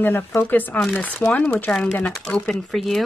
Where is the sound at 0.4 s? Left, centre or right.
Left.